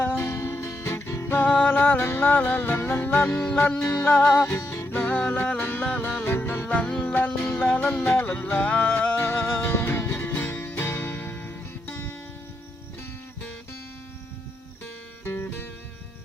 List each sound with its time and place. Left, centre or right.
0.0 s music: left
1.3 s music: left
1.8 s music: left
3.2 s music: centre
4.0 s music: left
4.6 s music: left
4.9 s music: left
6.7 s music: centre
7.1 s music: left
8.3 s music: left
15.2 s music: left